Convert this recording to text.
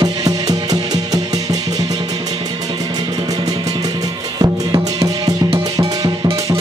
(no speech)